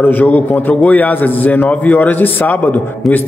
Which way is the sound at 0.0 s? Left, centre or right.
Left.